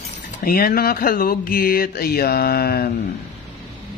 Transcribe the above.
Ayan mga kalugit, ayan.